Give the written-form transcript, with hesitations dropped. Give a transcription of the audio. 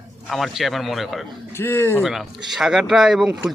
আমার চেয়ারম্যান মনে করেন হবে না। সাঘাটা এবং ফুল।